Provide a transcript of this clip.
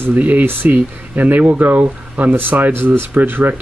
Of the AC, and they will go on the sides of this bridge.